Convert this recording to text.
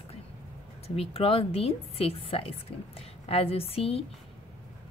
So we cross these 6 ice cream. As you see,